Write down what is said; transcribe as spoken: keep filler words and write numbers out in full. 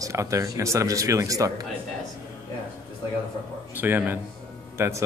Out there instead of just feeling stuck. On a desk? Yeah, just like on the front porch. So yeah, man, that's.